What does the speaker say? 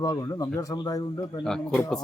വിഭാഗമുണ്ട്, നമ്പ്യാർ സമുദായമുണ്ട്, പിന്നെ കുറുപ്പ്.